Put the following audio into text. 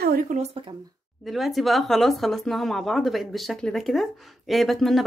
هوريكم الوصفة كاملة دلوقتي بقى. خلاص خلصناها مع بعض، بقت بالشكل ده كده. بتمنى.